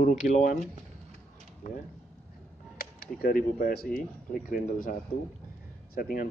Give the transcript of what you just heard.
Peluru kiloan ya, 3000 PSI, klik grendel 1, settingan.